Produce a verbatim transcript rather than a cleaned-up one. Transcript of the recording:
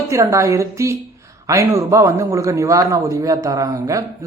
ரெண்டாயிரத்தி ஐநூறுரூபா வந்து உங்களுக்கு நிவாரண உதவியாக தராங்க.